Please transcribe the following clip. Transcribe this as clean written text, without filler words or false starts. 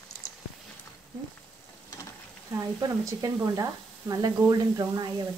இப்போ நம்ம சிக்கன் போண்டா நல்லா கோல்டன் ப்ரௌனாக ஆகிய.